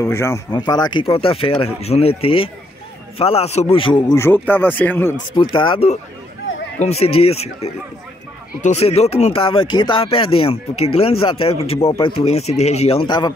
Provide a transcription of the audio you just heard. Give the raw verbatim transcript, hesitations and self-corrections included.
João, vamos falar aqui com outra fera, Junetê, falar sobre o jogo. O jogo estava sendo disputado, como se diz, o torcedor que não estava aqui estava perdendo, porque grandes atletas do futebol paituense de região estavam.